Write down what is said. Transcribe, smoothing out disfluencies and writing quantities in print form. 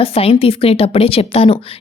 Sign తీసుకునేటప్పుడే చెప్తాను.